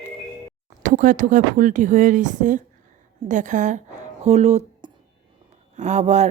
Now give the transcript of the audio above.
থোকায় থোকায় ফুলটি হয়ে রয়েছে, দেখা হলুদ আবার।